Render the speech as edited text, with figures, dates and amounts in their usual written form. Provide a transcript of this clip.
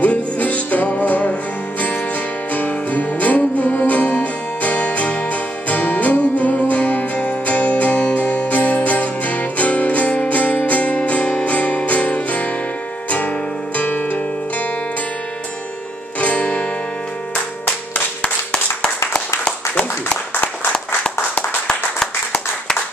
With the stars. Ooh, ooh. Thank you.